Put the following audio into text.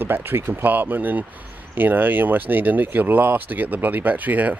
The battery compartment, and you know, you almost need a nuclear blast to get the bloody battery out.